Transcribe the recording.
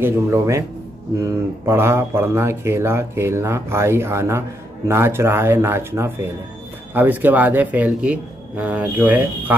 के जुमलों में पढ़ा पढ़ना, खेला खेलना, आई आना, नाच रहा है नाचना फ़ेल है। अब इसके बाद है फ़ेल की जो है।